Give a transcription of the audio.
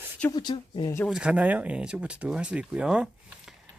숏부츠, 예, 숏부츠 가나요? 예, 숏부츠도 할 수 있고요.